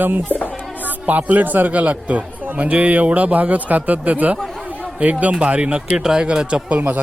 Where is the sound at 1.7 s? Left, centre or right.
Right.